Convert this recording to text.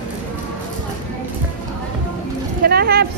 Can I have